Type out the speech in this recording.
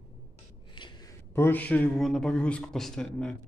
Проще его на прогрузку поставить на.